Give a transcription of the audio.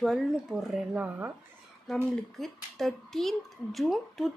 12னு போடுறேன்னா நம்மளுக்கு 13 June.